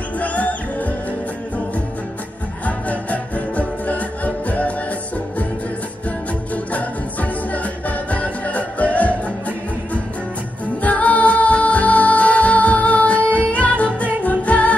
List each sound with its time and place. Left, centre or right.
0.2 s music: left
2.6 s music: left
6.0 s music: left
10.8 s music: left